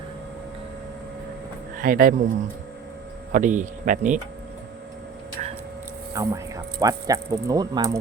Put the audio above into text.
ให้ได้มุม พอดีแบบนี้ เอาใหม่ครับ วัดจากมุมนู้นมามุม